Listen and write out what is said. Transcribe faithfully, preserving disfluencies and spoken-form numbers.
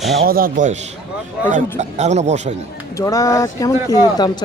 হ্যাঁ, অদাঁত বয়স, এখনো বয়স হয়নি। জোড়া কেমন কি দাম?